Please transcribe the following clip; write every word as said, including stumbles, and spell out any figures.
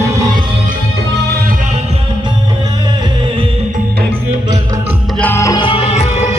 एक बंजारा।